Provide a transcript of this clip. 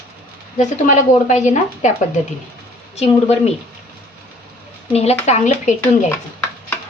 जसं तुम्हाला गोड पाहिजे ना त्या पद्धतीने. चिमूटभर मीठ आणि ह्याला चांगलं फेटून घ्यायचं.